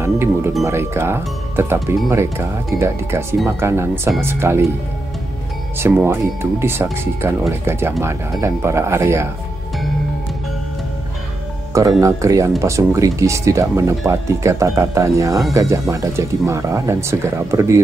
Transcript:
Di mulut mereka, tetapi mereka tidak dikasih makanan sama sekali. Semua itu disaksikan oleh Gajah Mada dan para Arya. Karena Krian Pasung Grigis tidak menepati kata-katanya, Gajah Mada jadi marah dan segera berdiri.